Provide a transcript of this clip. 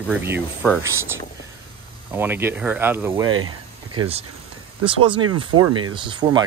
Review first. I want to get her out of the way because this wasn't even for me. This is for my